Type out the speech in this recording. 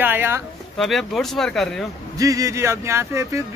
आया। तो अभी आप घुड़सवार कर रहे हो? जी जी जी, अब यहाँ से फिर।